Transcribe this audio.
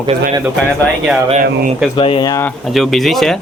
મુકેશભાઈને દુકાને તો આવી ગયા. હવે મુકેશભાઈ અહીંયા હજુ બિઝી છે.